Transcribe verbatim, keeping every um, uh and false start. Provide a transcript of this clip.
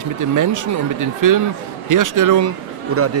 Mit den Menschen und mit den Filmen, Herstellung oder den